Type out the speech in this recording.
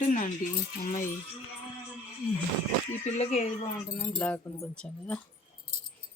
Aunty అమ్మాయి, ఈ పిల్లకి ఏది బాగుంటుందని. బ్లాక్ ఉంది కొంచెం కదా.